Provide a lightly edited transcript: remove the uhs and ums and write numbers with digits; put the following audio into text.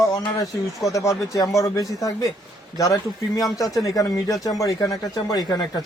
অনায়াসে ইউজ করতে পারবে, চেম্বারও বেশি থাকবে। যারা একটু প্রিমিয়াম চাচ্ছেন, এখানে মিডিয়াম চেম্বার, এখানে একটা চেম্বার, এখানে একটা।